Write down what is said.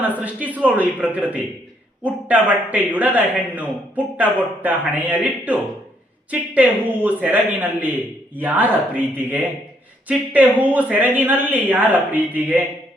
ಸೃಷ್ಟಿಸುವವಳು ಈ ಪ್ರಕೃತಿ. ಉಟ್ಟ ಬಟ್ಟೆಯುಡದ ಹೆಣ್ಣು ಪುಟ್ಟ ಬೊಟ್ಟ ಹಣೆಯಲಿಟ್ಟು, ಚಿಟ್ಟೆ ಹೂವು ಸೆರಗಿನಲ್ಲಿ ಯಾರ ಪ್ರೀತಿಗೆ, ಚಿಟ್ಟೆ ಹೂವು ಸೆರಗಿನಲ್ಲಿ ಯಾರ ಪ್ರೀತಿಗೆ.